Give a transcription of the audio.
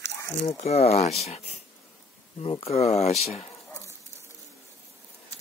Ну, Кася. Ну, Кася.